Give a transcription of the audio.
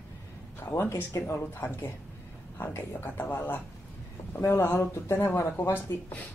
Kauan kesken ollut hanke joka tavalla. No me ollaan haluttu tänä vuonna kovasti.